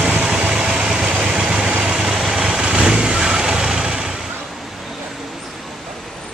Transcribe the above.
(no speech)